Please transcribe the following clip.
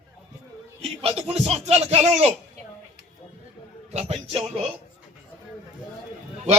ఈ 11 సంవత్సరాల కాలంలో ప్రపంచంలో.